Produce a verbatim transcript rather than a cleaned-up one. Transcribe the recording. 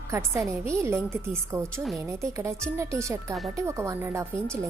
Cuts అనేవి length తీసుకోవచ్చు. నేనైతే ఇక్కడ చిన్న టీ షర్ట్ కాబట్టి ఒక one and half inch.